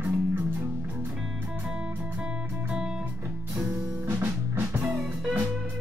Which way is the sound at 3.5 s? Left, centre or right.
Right.